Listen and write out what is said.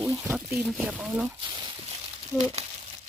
อุ้ยเอาตีนเหยียบเอาเนาะ นี่